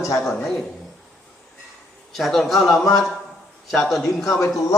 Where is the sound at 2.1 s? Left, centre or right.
Centre.